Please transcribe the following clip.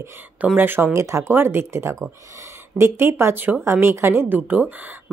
তোমরা সঙ্গে থাকো আর দেখতে থাকো। দেখতেই পাচ্ছ আমি এখানে দুটো